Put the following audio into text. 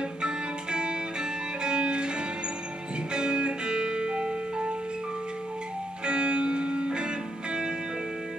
(no speech)